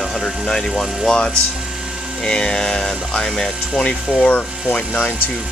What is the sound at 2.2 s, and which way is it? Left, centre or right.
Music, left.